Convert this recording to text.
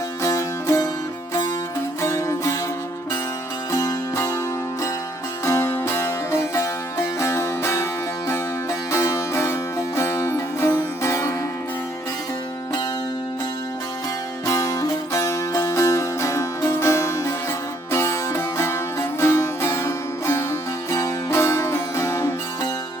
(no speech)